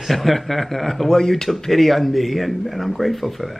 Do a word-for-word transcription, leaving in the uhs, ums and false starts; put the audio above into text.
Well, you took pity on me, and, and I'm grateful for that.